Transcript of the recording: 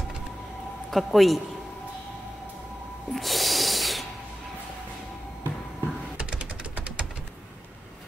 かっこいい。